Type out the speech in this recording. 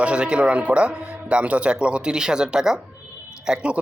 10,000 kilo run করা, দামটা হচ্ছে 1,30,000 টাকা, 1 লক্ষ।